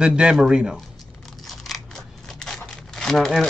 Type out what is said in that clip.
Than Dan Marino. Now, and